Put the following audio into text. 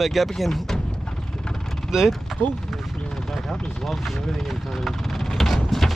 That gap again. There, Paul. Back up, there's logs and everything in front of it.